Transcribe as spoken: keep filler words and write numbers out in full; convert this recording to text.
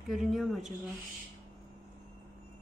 Görünüyor mu acaba?